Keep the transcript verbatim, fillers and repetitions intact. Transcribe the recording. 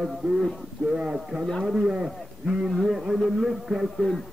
Das Boot der Kanadier, die nur einen Luftkasten.